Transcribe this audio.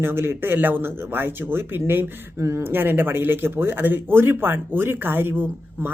ഇട്ട് എല്ലാം ഒന്ന് വായിച്ചു പോയി. പിന്നെയും ഞാൻ എന്റെ പണിയിലേക്ക് പോയി. അത് ഒരു കാര്യവും.